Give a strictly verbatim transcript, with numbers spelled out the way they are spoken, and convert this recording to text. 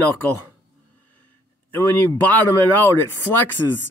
Knuckle. And when you bottom it out, it flexes.